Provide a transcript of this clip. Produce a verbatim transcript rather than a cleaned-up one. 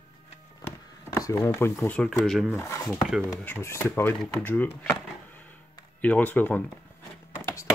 C'est vraiment pas une console que j'aime, donc euh, je me suis séparé de beaucoup de jeux. Et Rogue Squadron.